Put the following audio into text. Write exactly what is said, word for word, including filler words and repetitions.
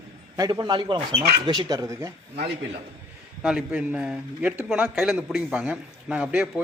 Night போனால் நாளைக்கு போகலாமா சார் பெட்ஷீட் தர்றதுக்கு? நாளைக்கு போயிடலாம். நாளைக்கு இப்போ என்ன எடுத்துகிட்டு போனால் கையில் இருந்து பிடிங்கிப்பாங்க. நாங்கள் அப்படியே போய்.